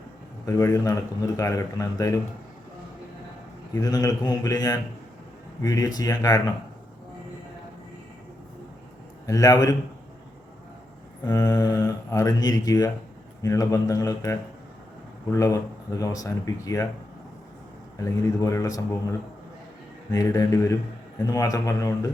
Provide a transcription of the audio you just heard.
പരിപാടികൾ നടക്കുന്നൊരു കാലഘട്ടമാണ്. എന്തായാലും ഇത് നിങ്ങൾക്ക് മുമ്പിൽ ഞാൻ വീഡിയോ ചെയ്യാൻ കാരണം എല്ലാവരും അറിഞ്ഞിരിക്കുക, ഇങ്ങനെയുള്ള ബന്ധങ്ങളൊക്കെ ഉള്ളവർ അതൊക്കെ അവസാനിപ്പിക്കുക, അല്ലെങ്കിൽ ഇതുപോലെയുള്ള സംഭവങ്ങൾ നേരിടേണ്ടി വരും എന്ന് മാത്രം പറഞ്ഞുകൊണ്ട്.